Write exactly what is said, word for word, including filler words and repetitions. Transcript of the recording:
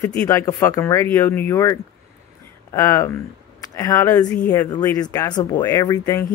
fifty like a fucking radio, New York. Um, how does he have the latest gossip on everything?